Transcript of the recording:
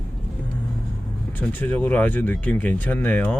전체적으로 아주 느낌 괜찮네요.